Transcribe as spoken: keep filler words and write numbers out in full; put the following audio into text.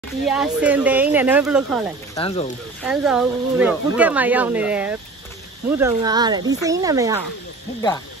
ဒီအစင်သိန်းနဲ့နာမည်ဘယ်လိုခေါ်လဲ တန်းစုံ တန်းစောဦးတဲ့ဖူကက်မှာရောက်နေတယ်မုဒုံကတဲ့ဒီစင်းနာမည်ဟာ မုဒ္ဒါ။